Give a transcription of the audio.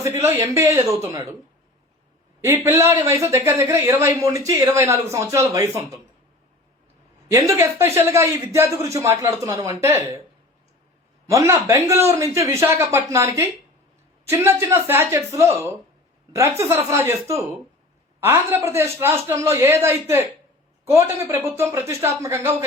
యూనివర్సిటీలో ఎంబీఏ చదువుతున్నాడు. ఈ పిల్లాడి వయసు దగ్గర దగ్గర 23 నుంచి 24 సంవత్సరాల వయసు ఉంటుంది. ఎందుకు ఎస్పెషల్ గా ఈ విద్యార్థి గురించి మాట్లాడుతున్నాను అంటే, మొన్న బెంగళూరు నుంచి విశాఖపట్నానికి చిన్న చిన్న శాచెట్స్ లో డ్రగ్స్ సరఫరా చేస్తూ ఆంధ్రప్రదేశ్ రాష్ట్రంలో ఏదైతే కూటమి ప్రభుత్వం ప్రతిష్టాత్మకంగా ఒక